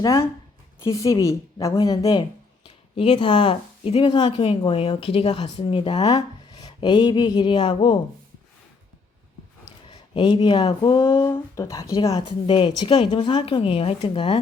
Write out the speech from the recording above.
랑 DCB라고 했는데 이게 다 이등변 삼각형인 거예요. 길이가 같습니다. AB 길이하고 AB하고 또 다 길이가 같은데 직각 이등변 삼각형이에요. 하여튼간.